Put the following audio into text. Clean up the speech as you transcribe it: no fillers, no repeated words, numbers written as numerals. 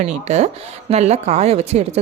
பண்ணிவிட்டு நல்லா காய வச்சு எடுத்து.